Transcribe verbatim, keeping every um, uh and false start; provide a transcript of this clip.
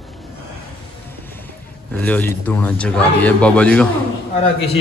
लो जी धूना जगा दिया बाबा जी का। अरे किसी।